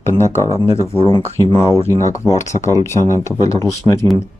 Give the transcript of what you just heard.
Բնակարանները, որոնք հիմա օրինակ վարձակալության են տվել ռուսներին։